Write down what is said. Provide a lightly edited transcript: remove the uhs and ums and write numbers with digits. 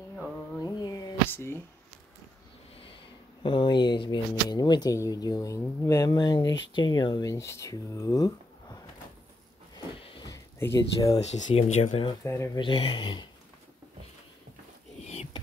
Oh, yeah, see? Oh, yes, Batman. What are you doing? Batman Lawrence too. They get jealous. You see him jumping off that over there? Yep.